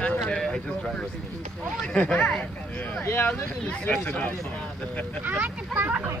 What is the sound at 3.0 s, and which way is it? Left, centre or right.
Speech, left.